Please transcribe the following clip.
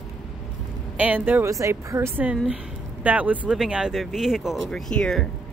And there was a person that was living out of their vehicle over here.